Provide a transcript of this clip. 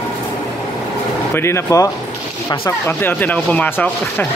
Pwede na po. Pasok. Unti-unti na ako pumasok.